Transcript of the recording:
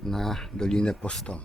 Na Dolinę Postomii.